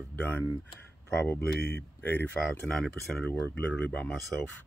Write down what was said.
I've done probably 85 to 90% of the work literally by myself.